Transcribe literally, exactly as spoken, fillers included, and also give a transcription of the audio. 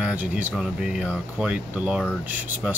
Imagine he's gonna be uh, quite the large specimen.